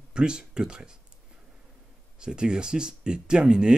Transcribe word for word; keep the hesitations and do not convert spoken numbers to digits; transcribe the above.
plus que treize. Cet exercice est terminé.